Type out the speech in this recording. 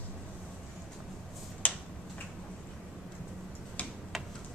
(no speech)